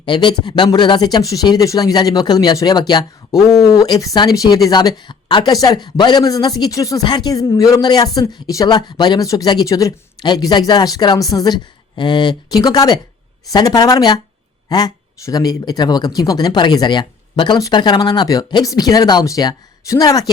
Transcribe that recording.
Evet, ben burada dans edeceğim. Şu şehri de şuradan güzelce bir bakalım ya. Şuraya bak ya. Oo, efsane bir şehirdeyiz abi. Arkadaşlar, bayramınızı nasıl geçiriyorsunuz? Herkes yorumlara yazsın. İnşallah bayramınız çok güzel geçiyordur. Evet, güzel güzel harçlıklar almışsınızdır. King Kong abi, sende para var mı ya? He? Şuradan bir etrafa bakalım. King Kong'da ne para gezer ya. Bakalım süper kahramanlar ne yapıyor? Hepsi bir kenara dağılmış ya. Şunlara bak.